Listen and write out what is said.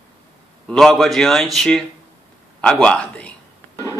Logo adiante, aguardem.